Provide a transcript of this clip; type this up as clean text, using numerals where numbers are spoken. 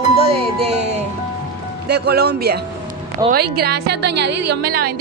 De Colombia. Hoy, gracias, doña Di, Dios me la bendiga.